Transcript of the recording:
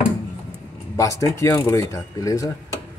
Bastante ângulo aí, tá? Beleza?